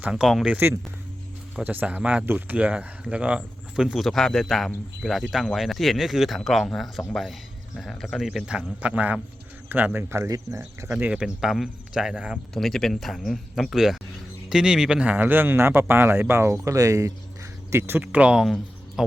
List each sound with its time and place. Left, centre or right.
0.0 s speech: centre
1.6 s speech: right
2.2 s speech: right; by 8.6 s centre
8.8 s speech: centre
10.0 s speech: right
11.1 s speech: centre
12.5 s speech: centre
15.2 s speech: right
17.7 s speech: right
18.0 s speech: centre
18.4 s a sound: centre